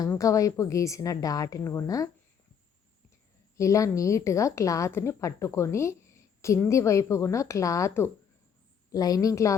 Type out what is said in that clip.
చంక వైపు గీసిన డాటిని కూడా ఇలా నీట్గా క్లాత్ని పట్టుకొని కింది వైపు కూడా cloth, lining cloth.